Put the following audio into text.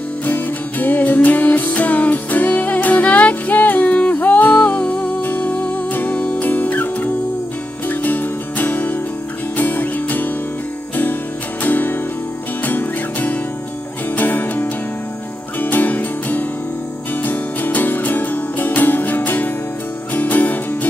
Give me something I can hold.